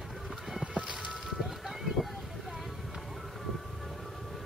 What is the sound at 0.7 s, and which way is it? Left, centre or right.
Music, right.